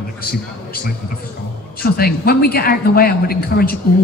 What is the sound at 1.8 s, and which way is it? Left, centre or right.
A man's voice, left.